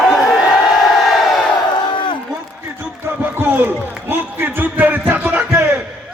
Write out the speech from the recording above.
মুক্তিযোদ্ধা বকুল, মুক্তিযুদ্ধের চেতনাকে।